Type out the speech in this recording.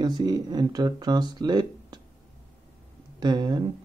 You can see enter translate, then.